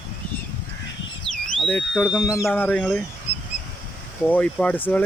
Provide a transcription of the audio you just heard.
അത് ഇട്ട് കൊടുക്കുന്നത് എന്താണെന്ന് അറിയാം നിങ്ങൾ? കോഴി പാർട്സുകൾ.